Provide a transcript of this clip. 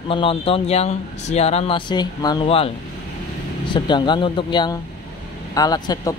menonton yang siaran masih manual. Sedangkan untuk yang alat set-top